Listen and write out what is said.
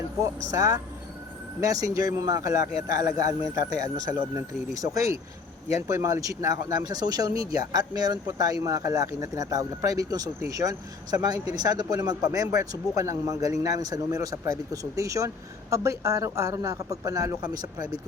Po sa messenger mo, mga kalaki, at aalagaan mo yung tatayaan mo sa loob ng 3 days. Okay? Yan po yung mga legit na account namin sa social media at meron po tayo, mga kalaki, na tinatawag na private consultation sa mga interesado po na magpa-member at subukan ang magaling namin sa numero sa private consultation. Abay, araw-araw nakakapagpanalo kami sa private.